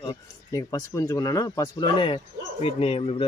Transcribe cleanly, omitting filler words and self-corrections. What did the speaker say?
నీకు పసుపు ఉంచుకున్నాను, పసుపులోనే వీటిని ఇప్పుడు.